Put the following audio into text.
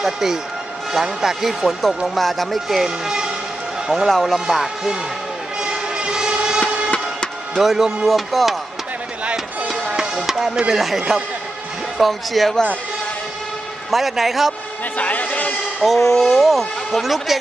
กติหลังจากที่ฝนตกลงมาทำให้เกม ของเราลำบากขึ้น โดยรวมๆก็ ไม่เป็นไร ผมแต้มไม่เป็นไรครับ กองเชียร์ว่า มาจากไหนครับ ในสาย โอ้ ผมลุกเก่ง